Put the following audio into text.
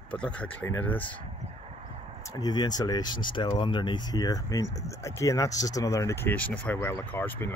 But look how clean it is. And you have the insulation still underneath here. I mean, again, that's just another indication of how well the car's been